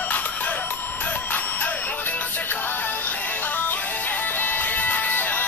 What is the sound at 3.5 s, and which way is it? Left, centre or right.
Music, left.